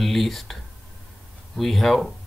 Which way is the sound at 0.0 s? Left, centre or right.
Centre.